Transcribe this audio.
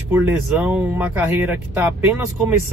Por lesão, uma carreira que está apenas começando.